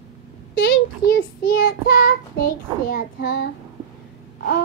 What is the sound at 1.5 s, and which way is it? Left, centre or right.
Child singing, left.